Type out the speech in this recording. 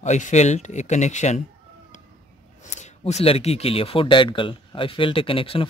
I felt a connection उस लड़की के लिए, for that girl. I felt a connection.